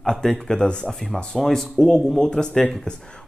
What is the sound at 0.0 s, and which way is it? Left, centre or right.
Speech, centre.